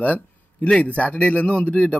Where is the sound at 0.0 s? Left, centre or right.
Left.